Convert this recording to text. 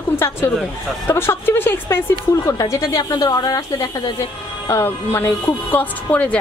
চাচ্ছে ওরকম। তবে সবচেয়ে বেশি এক্সপেন্সিভ ফুল কোনটা, যেটা দিয়ে আপনাদের অর্ডার আসলে দেখা যায় যে মানে খুব কস্ট পড়ে যায়?